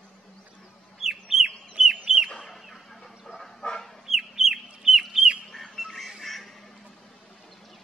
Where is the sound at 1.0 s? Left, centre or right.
Centre.